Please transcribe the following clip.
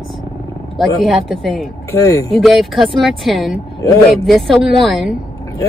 Like, you have to think. Okay. You gave customer 10. Yeah. You gave this a 1.